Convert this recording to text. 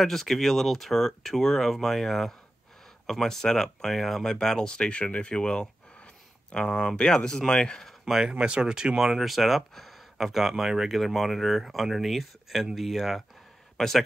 I just give you a little tour of my setup, my battle station, if you will. But yeah, this is my sort of two monitor setup. I've got my regular monitor underneath and the my second.